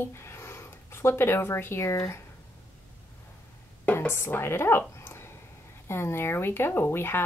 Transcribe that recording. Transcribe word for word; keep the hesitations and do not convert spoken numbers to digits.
Flip it over here and slide it out. And there we go. We have